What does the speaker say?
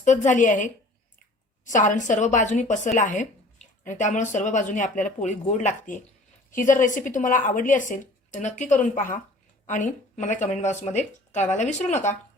झाली आहे. सारण सर्व बाजूनी पसरलं आहे आणि त्यामुळे सर्व बाजूनी आपल्याला पोळी गोड लागते. ही जर रेसिपी तुम्हाला आवडली असेल तर नक्की करून पहा आणि मला कमेंट बॉक्समध्ये कळवायला विसरू नका.